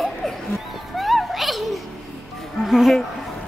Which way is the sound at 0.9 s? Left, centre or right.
Centre.